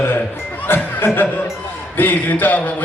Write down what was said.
เลย นี่คือเจ้าหง